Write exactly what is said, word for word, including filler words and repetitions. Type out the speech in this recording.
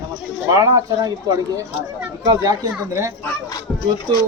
ಬಹಳ ಚೆನ್ನಾಗಿತ್ತು ಅಡುಗೆ. Because ಯಾಕೆ ಅಂತಂದ್ರೆ ಇವತ್ತು.